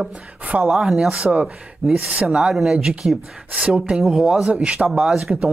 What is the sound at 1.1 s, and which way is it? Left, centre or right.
Speech, right.